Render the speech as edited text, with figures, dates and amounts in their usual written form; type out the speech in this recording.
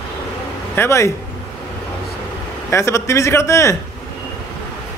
है भाई, ऐसे बदतमीजी करते हैं।